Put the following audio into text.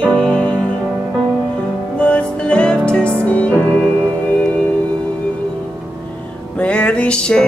What's left to see? Merely shade.